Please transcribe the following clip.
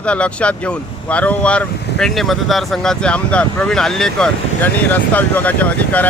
लक्षात घेऊन वारंवार पेडणे मतदारसंघाचे आमदार प्रवीण आर्लेकर यांनी रस्ता विभागाच्या अधिकाऱ्यांना.